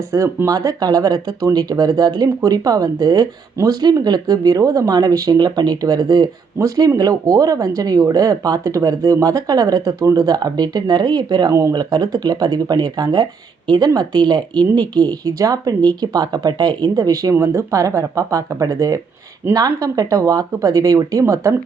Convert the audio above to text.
அரசு மத கலவரத்தை தூண்டிட்டு வருது. அதுலேயும் குறிப்பாக முஸ்லீம்களுக்கு விரோதமான விஷயங்களை பண்ணிட்டு வருது, முஸ்லீம்களை ஓர வஞ்சனையோடு பார்த்துட்டு வருது, மத கலவரத்தை தூண்டுது அப்படின்ட்டு நிறைய பேர் அவங்கவுங்களை கருத்துக்களை பதிவு பண்ணியிருக்காங்க. இதன் மத்தியில் இன்னைக்கு ஹிஜாப்பை நீக்கி பார்க்கப்பட்ட இந்த விஷயம் பரபரப்பாக பார்க்கப்படுது. நான்காம் கட்ட வாக்குப்பதிவை ஒட்டி மொத்தம்